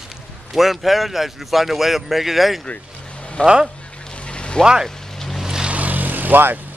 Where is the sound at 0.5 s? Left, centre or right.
Centre.